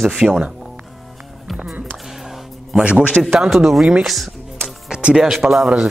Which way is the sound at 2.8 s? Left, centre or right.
Right.